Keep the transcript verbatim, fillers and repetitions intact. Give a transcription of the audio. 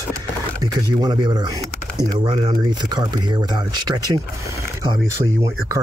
because you wanna be able to, you know, run it underneath the carpet here without it stretching. Obviously, you want your carpet.